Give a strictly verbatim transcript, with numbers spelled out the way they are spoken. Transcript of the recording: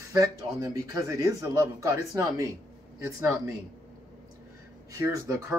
Effect on them because it is the love of God. It's not me. It's not me. Here's the curse.